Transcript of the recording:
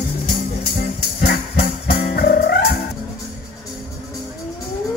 (no speech)